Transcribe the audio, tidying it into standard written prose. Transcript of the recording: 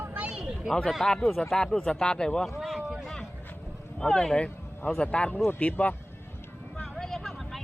เอาสตาร์ทดูสตาร์ทดูสตาร์ทได้บ่ เอาจังไดเอาสตาร์ทมึงดูติดบ่